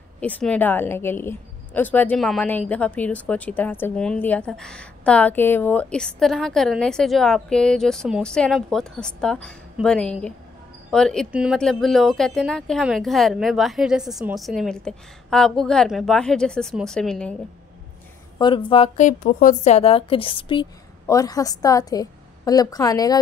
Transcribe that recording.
इसमें डालने के लिए। उस बाद जी मामा ने एक दफ़ा फिर उसको अच्छी तरह से गूंद लिया था, ताकि वो इस तरह करने से जो आपके जो समोसे हैं ना बहुत खस्ता बनेंगे। और इतने मतलब लोग कहते हैं ना कि हमें घर में बाहर जैसे समोसे नहीं मिलते, आपको घर में बाहर जैसे समोसे मिलेंगे। और वाकई बहुत ज़्यादा क्रिस्पी और खस्ता थे, मतलब खाने का।